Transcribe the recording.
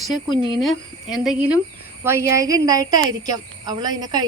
പക്ഷെ കുഞ്ഞിന് എന്തെങ്കിലും വയ്യായിക ഉണ്ടായിട്ടായിരിക്കാം അവൾ അതിനെ.